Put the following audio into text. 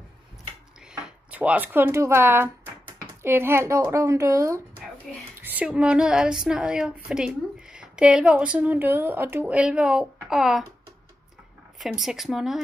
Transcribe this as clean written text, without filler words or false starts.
Jeg tror også kun, du var et halvt år, da hun døde. Ja, okay. 7 måneder eller sådan noget jo, fordi det er 11 år siden hun døde, og du er 11 år og 5-6 måneder.